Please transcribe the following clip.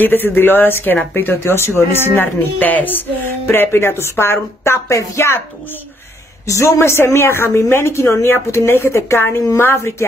Βγείτε στην τηλεόραση και να πείτε ότι όσοι γονείς είναι αρνητές πρέπει να τους πάρουν τα παιδιά τους. Ζούμε σε μια γαμημένη κοινωνία που την έχετε κάνει μαύρη και